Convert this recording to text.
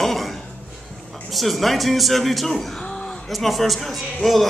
On since 1972. That's my first cousin. Well,